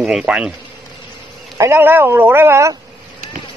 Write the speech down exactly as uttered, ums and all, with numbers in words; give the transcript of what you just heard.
Vòng quanh. Anh đang lấy vòng lỗ đấy mà.